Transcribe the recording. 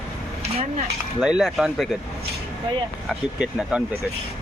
ના ના. લઈ લે ત્રણ પેકેટ. કયા? આ કિટકેટના ત્રણ પેકેટ.